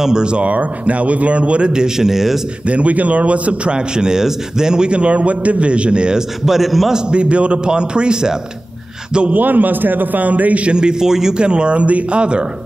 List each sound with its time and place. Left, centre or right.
0.2 s a man's voice: right
0.5 s speech: right
2.0 s a man's voice: centre
2.6 s speech: right
3.7 s speech: right
4.9 s a man's voice: right
6.1 s a man's voice: centre
7.1 s a man's voice: right
7.7 s speech: right
9.3 s a man's voice: right
10.8 s speech: right
11.3 s a man's voice: right
12.2 s a man's voice: right